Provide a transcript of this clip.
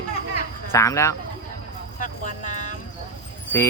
สามแล้ว ผักบัวน้ำ สี่